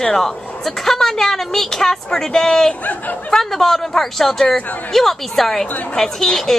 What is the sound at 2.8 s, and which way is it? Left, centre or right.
Speech, left.